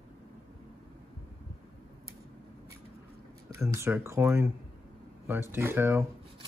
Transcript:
Insert coin, nice detail.